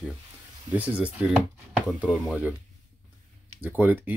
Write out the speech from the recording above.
This is the steering control module. They call it